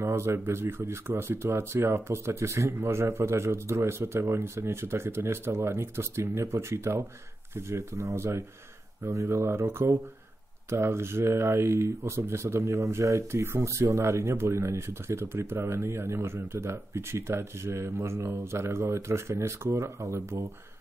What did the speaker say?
Naozaj bezvýchodisková situácia a v podstate si môžeme povedať, že od druhej svetovej vojny sa niečo takéto nestalo a nikto s tým nepočítal, keďže je to naozaj veľmi veľa rokov. Takže aj osobne sa domnievam, že aj tí funkcionári neboli na niečo takéto pripravení a nemôžeme teda vyčítať, že možno zareagovali troška neskôr, alebo